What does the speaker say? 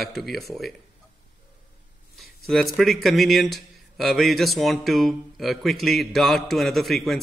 Back to VFOA. So that's pretty convenient where you just want to quickly dart to another frequency.